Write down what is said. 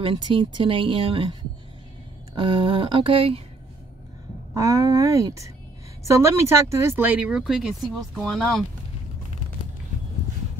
17th, 10 a.m. Okay. All right. So let me talk to this lady real quick and see what's going on.